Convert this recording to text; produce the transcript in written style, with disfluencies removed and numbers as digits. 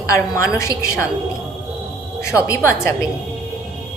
আর মানসিক শান্তি সবই বাঁচাবেন।